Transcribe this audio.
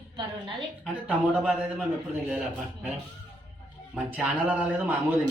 Super ఉన్నది. అంటే tomato bath అయితే మేము ఎప్పుడు తినలేదు అబ్బా. మన ఛానల్ రాలేదు, మామూలు.